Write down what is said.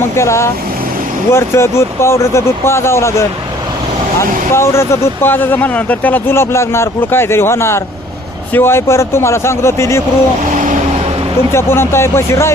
मग त्याला वरचं दूध, पावडरचं दूध पाजावं लागेल आणि पावडरचं दूध पाजायचं म्हणणार तर त्याला जुलाब लागणार, कुठं काहीतरी होणार. शिवाय परत तुम्हाला सांगतो, ते लेकरू तुमच्या पुन्हा ताई पशी राहील.